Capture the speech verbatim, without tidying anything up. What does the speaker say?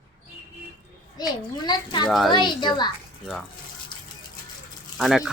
એ હું નથી ખાતો હોય દવા. જો. અને.